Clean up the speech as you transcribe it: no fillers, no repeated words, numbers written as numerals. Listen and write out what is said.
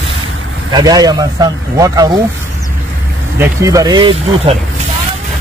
Dhagaa Yaman san waqaru dachii bareedduu tana.